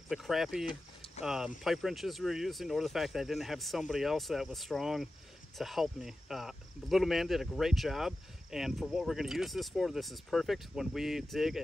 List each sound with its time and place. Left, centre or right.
0.1 s speech: centre
0.7 s a sound: centre
1.2 s speech: centre